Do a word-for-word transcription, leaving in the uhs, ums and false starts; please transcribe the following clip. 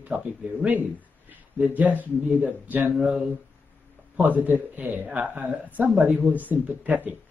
Topic they raise. They just need a general positive air, uh, uh, somebody who is sympathetic.